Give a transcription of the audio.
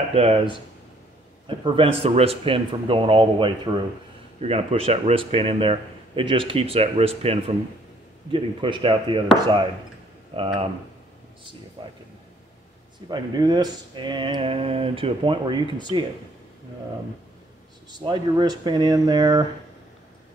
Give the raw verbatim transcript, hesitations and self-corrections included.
Does, it prevents the wrist pin from going all the way through. You're gonna push that wrist pin in there. It just keeps that wrist pin from getting pushed out the other side. Um, let's see if I can see if I can do this and to a point where you can see it. Um, so slide your wrist pin in there.